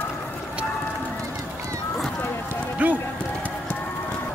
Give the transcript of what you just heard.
Duh.